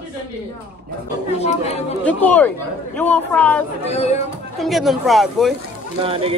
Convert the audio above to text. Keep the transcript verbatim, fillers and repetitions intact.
Ja'Corey, you want fries? Come get them fries, boy. Nah, nigga.